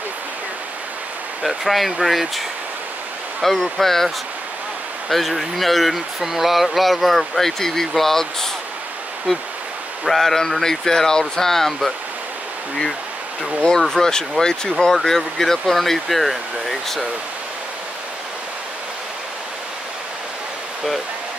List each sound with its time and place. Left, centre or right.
1.4 s speech: centre
3.4 s speech: centre
5.1 s speech: centre
10.0 s speech: centre
13.6 s speech: centre